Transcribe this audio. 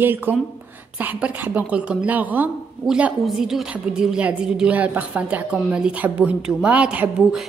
ديالكم. بصح برك حابة نقول لكم l'arôme ولا وزيدوا تحبوا ديروا لها، تزيدوا ديروا لها البارفان تاعكم اللي تحبوه نتوما، تحبوا.